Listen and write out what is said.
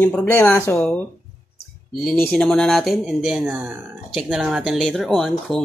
Yung problema. So, linisin na muna natin and then check na lang natin later on kung